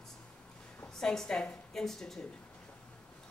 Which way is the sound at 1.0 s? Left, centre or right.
Centre.